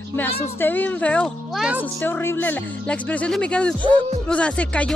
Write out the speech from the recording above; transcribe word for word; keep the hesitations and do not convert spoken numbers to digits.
Me asusté bien feo. Me asusté horrible. La, la expresión de mi cara, o sea, se cayó.